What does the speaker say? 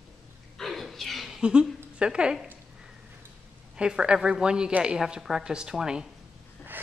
It's okay. Hey, for every one you get, you have to practice 20.